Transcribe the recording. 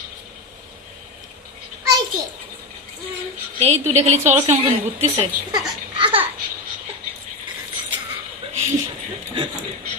এই দুটো খালি চড়কের মতন ঘুরতেছে।